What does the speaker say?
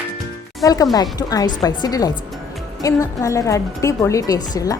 Welcome back to I Spicy Delights. ഇന്ന് നല്ലൊരു അടിപൊളി ടേസ്റ്റുള്ള